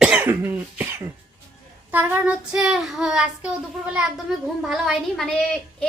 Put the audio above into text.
তার কারণ হচ্ছে আজকেও দুপুরবেলা একদমই ঘুম ভালো হয়নি, মানে।